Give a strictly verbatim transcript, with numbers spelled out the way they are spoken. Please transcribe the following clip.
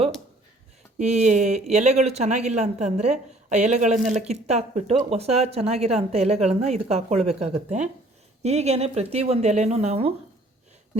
ಈ ಎಲೆಗಳು ಚೆನ್ನಾಗಿಲ್ಲ ಅಂತಂದರೆ ಆ ಎಲೆಗಳನ್ನೆಲ್ಲ ಕಿತ್ತಾಕ್ಬಿಟ್ಟು ಹೊಸ ಚೆನ್ನಾಗಿರೋ ಅಂಥ ಎಲೆಗಳನ್ನು ಇದಕ್ಕೆ ಹಾಕ್ಕೊಳ್ಬೇಕಾಗತ್ತೆ. ಹೀಗೇ ಪ್ರತಿಯೊಂದು ಎಲೆನೂ ನಾವು.